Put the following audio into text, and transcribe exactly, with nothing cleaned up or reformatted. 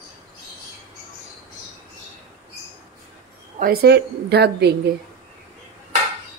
और इसे ढक देंगे।